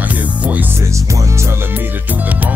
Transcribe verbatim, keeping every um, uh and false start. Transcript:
I hear voices, one telling me to do the wrong.